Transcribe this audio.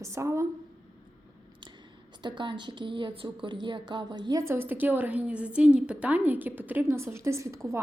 Писала. Стаканчики є, цукор є, кава є. Це ось такі організаційні питання, які потрібно завжди слідкувати.